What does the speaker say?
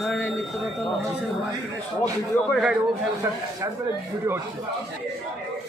ধরনের নিত্য নতুন হোলসেল মার্কেটের ও ভিডিও করে খাই, ও স্যাম্পেলের ভিডিও হচ্ছে।